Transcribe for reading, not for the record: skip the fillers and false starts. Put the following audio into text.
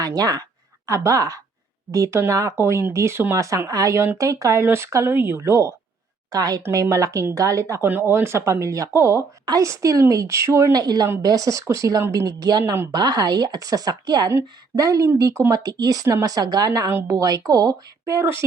Niya. Aba, dito na ako hindi sumasang-ayon kay Carlos Caloyulo. Kahit may malaking galit ako noon sa pamilya ko, I still made sure na ilang beses ko silang binigyan ng bahay at sasakyan dahil hindi ko matiis na masagana ang buhay ko, pero